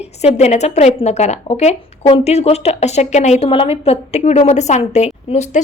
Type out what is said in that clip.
Shape देण्याचा प्रयत्न करा. ओके, कोणतीच गोष्ट अशक्य नाही, तुम्हाला मी प्रत्येक व्हिडिओमध्ये सांगते. नुसते.